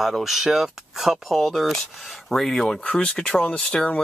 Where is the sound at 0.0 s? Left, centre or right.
Centre.